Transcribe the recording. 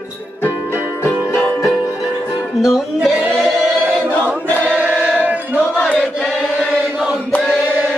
飲んで飲んで飲まれて飲んで。